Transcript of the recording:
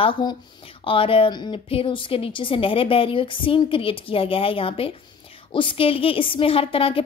हों और फिर उसके नीचे से नहरें बह रही हो, एक सीन क्रिएट किया गया है यहाँ पे। उसके लिए इसमें हर तरह के।